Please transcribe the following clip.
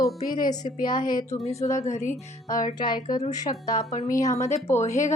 सोपी रेसिपी आहे, तुम्हीसुद्धा घरी ट्राय करू शकता. पण मी ह्यामध्ये पोहे.